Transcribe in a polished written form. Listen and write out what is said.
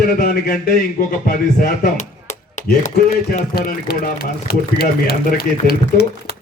దానికంటే ఇంకొక 10% ఎక్కువే చేస్తానని కూడా మనస్ఫూర్తిగా మీ అందరికీ తెలుపుతూ.